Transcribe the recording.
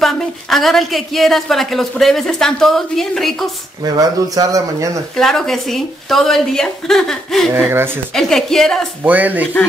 Agarra el que quieras para que los pruebes, están todos bien ricos. Me va a endulzar la mañana. Claro que sí, todo el día. Gracias. El que quieras. Voy a elegir.